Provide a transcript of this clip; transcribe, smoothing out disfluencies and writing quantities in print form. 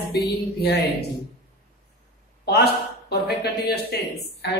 Been VING. Past perfect continuous tense. Had.